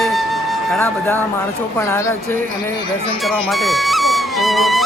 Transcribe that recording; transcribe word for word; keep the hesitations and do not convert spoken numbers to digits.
ઘણા બધા માણસો પણ આવ્યા છે અને દર્શન કરવા માટે. તો.